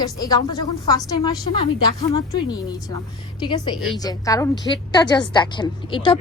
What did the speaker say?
এই গাউনটা যখন first time আসছে না, আমি দেখা মাত্রই নিয়ে নিয়েছিলাম, ঠিক আছে? এই যে, কারণ ঘেরটা জাস্ট দেখেন, এটা।